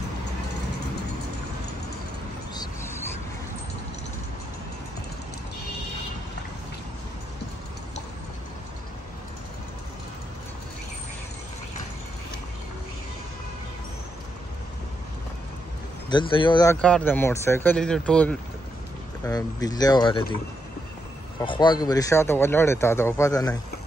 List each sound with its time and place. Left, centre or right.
2.5 s a sound: centre
16.1 s speech: centre
16.7 s speech: centre
21.4 s speech: centre